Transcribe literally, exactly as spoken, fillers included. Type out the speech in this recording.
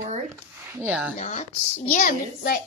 Word? Yeah. Knots? Yeah, but like.